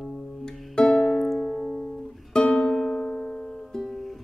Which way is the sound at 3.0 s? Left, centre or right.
Left.